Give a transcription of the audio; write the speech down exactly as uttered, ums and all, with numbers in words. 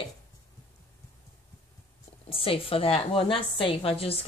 Safe for that. Well, not safe. I just